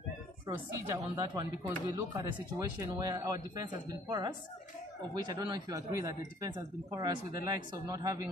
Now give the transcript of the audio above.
Procedure on that one, because we look at a situation where our defense has been porous, of which I don't know if you agree that the defense has been porous with the likes of not having.